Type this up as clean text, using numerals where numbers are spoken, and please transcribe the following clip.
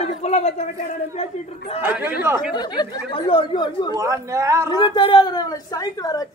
புள்ள பச்சை பேசிட்டு இருக்கேன். ஐயோ ஐயோ ஐயோ, இது தெரியாது. சைட் வேற.